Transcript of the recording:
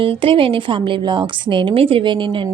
Triveni family vlogs. నేను మీ త్రివేణి.